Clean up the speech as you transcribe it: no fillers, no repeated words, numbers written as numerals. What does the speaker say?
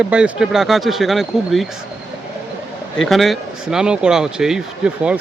By step রাখা আছে, সেখানে খুব রিস্ক। এখানে স্নানও করা হচ্ছে। এই যে ফলস।